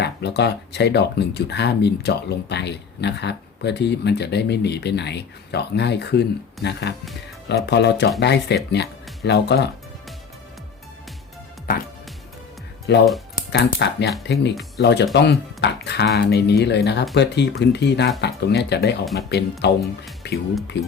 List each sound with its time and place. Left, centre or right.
0.0 s speech: left
12.9 s speech: left
20.2 s music: left
20.7 s speech: left